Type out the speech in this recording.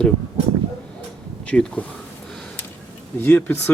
Чітко. Є підсилення.